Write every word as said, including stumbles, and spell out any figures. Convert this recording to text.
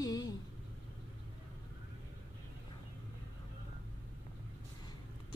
Gì?